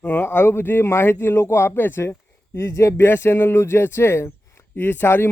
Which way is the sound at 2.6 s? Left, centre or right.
Left.